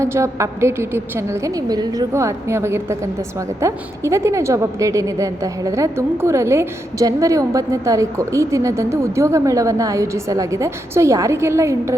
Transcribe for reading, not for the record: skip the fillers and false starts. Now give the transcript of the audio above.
Job update YouTube ಚಾನಲ್ಗೆ ನಿಮ್ಮೆಲ್ರಿಗೂ ಆತ್ಮೀಯವಾಗಿರ್ತಕ್ಕಂಥ ಸ್ವಾಗತ. ಇವತ್ತಿನ ಜಾಬ್ ಅಪ್ಡೇಟ್ ಏನಿದೆ ಅಂತ ಹೇಳಿದ್ರೆ, ತುಮಕೂರಲ್ಲಿ ಜನವರಿ 9ನೇ ತಾರೀಕು ಈ ದಿನದಂದು ಉದ್ಯೋಗ ಮೇಳವನ್ನು ಆಯೋಜಿಸಲಾಗಿದೆ. ಸೊ ಯಾರಿಗೆಲ್ಲ ಇಂಟ್ರೆಸ್ಟ್.